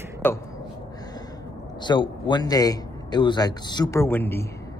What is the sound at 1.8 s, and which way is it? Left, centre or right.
A man's voice, centre.